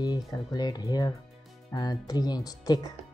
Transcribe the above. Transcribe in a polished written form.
Calculate here 3 inch thick.